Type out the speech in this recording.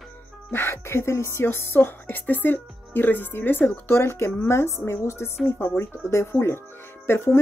¡Ah, qué delicioso! Este es el Irresistible Seductor, el que más me gusta, este es mi favorito, de Fuller. Perfume.